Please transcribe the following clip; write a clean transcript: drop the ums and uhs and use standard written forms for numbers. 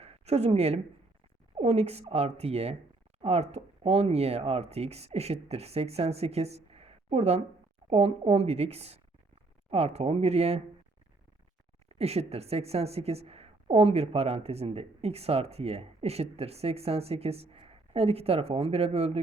Çözümleyelim. 10x artı y artı 10y artı x eşittir 88. Buradan 10 11x artı 11y eşittir 88. 11 parantezinde x artı y eşittir 88. Her iki tarafı 11'e böldük.